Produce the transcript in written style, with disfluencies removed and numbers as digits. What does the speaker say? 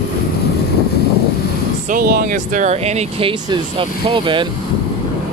So long as there are any cases of COVID,